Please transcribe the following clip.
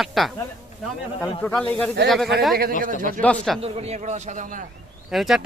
আটটা। তাহলে টোটাল এই গাড়িতে যাবে কয়টা? 10টা। এখানে চারটা।